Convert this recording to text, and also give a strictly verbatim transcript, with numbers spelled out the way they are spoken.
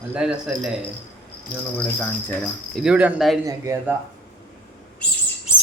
നല്ല രസമല്ലേ? ഇതൊന്നും കൂടെ കാണിച്ചു തരാം. ഇതിവിടെ ഉണ്ടായിരുന്നു ഗദ.